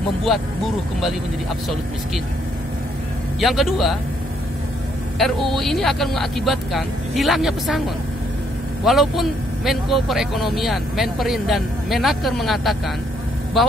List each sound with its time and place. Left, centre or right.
0.3 s a man's voice: centre
3.3 s a man's voice: centre
5.2 s a man's voice: centre
8.8 s a man's voice: centre